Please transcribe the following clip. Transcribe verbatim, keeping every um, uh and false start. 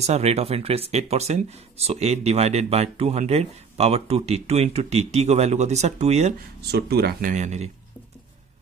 छ rate of interest eight percent so eight divided by two hundred power two t two into t टीको value कति छ two year so two राख्ने हो यहाँनिर।